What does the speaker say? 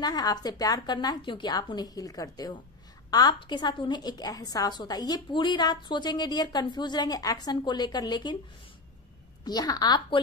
है, आपसे प्यार करना है, क्योंकि आप उन्हें हील करते हो। आपके साथ उन्हें एक एहसास होता है। ये पूरी रात सोचेंगे डियर, कंफ्यूज रहेंगे एक्शन को लेकर, लेकिन यहाँ आपको।